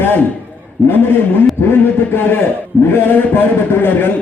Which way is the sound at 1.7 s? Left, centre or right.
Left.